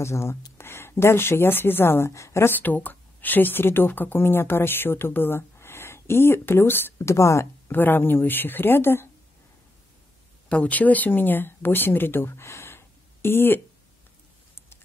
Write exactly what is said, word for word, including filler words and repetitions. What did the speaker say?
Показала. Дальше я связала росток, шесть рядов, как у меня по расчету было, и плюс два выравнивающих ряда. Получилось у меня восемь рядов. И